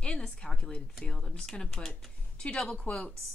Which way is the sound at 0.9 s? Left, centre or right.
Centre.